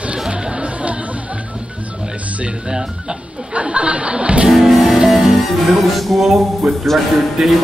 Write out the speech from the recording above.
That's what I say to that. Middle School with Director Dave.